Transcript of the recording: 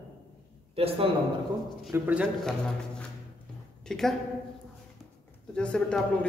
Rational number को represent करना है, ठीक है। तो जैसे बेटा आप लोग।